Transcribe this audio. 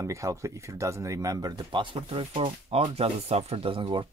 Be helpful if you doesn't remember the password to iPhone or just the software doesn't work.